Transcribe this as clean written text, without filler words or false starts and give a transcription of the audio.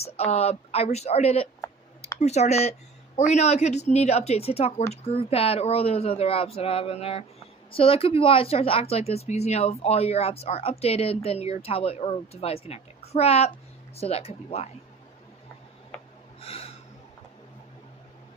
I restarted it, or, you know, I could just need to update TikTok or GroovePad or all those other apps that I have in there. So that could be why it starts to act like this, because, you know, if all your apps aren't updated, then your tablet or device can act like crap. So that could be why.